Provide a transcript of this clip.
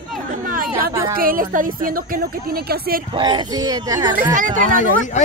Ay, ya vio que él está diciendo qué es lo que tiene que hacer. Pues sí, ¿Y dónde está el entrenador?